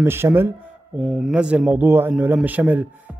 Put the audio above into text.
الشمل، ومنزل موضوع انه لم الشمل.